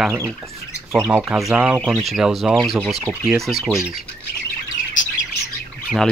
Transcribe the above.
formar o casal, quando tiver os ovos, ovoscopia, essas coisas.